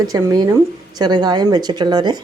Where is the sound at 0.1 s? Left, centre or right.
Centre.